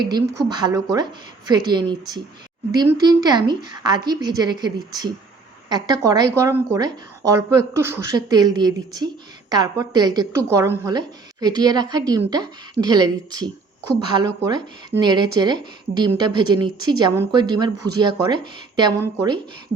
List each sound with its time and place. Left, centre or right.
0.0 s a woman's voice: centre